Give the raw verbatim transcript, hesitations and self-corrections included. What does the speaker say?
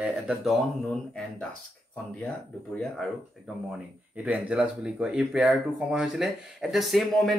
At the dawn, noon and dusk, সন্ধিয়া, দুপৰীয়া আৰু একদম মৰ্ণিং। এইটো এঞ্জেলাছ বুলি কয়। এই প্ৰেয়াৰটোৰ সময় হৈছিলে। At the same moment.